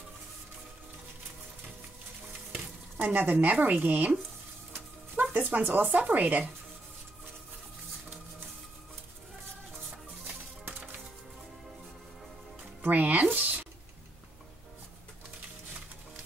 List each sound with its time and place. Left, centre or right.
2.5 s speech: right
5.3 s speech: right
12.8 s speech: right